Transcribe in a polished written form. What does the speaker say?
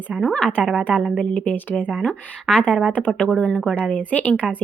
వేసాను. ఆ తర్వాత అల్లం వెల్లుల్లి పేస్ట్ వేసాను. ఆ తర్వాత పుట్టగొడుగులను కూడా వేసి ఇంకా.